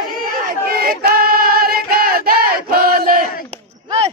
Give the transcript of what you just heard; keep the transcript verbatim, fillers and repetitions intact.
की कार कदे खोल।